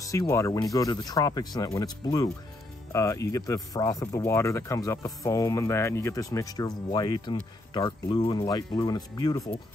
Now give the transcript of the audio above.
Seawater, when you go to the tropics and that, when it's blue, you get the froth of the water that comes up, the foam and that, and you get this mixture of white and dark blue and light blue, and it's beautiful.